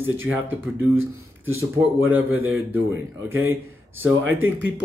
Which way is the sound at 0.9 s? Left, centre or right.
Right.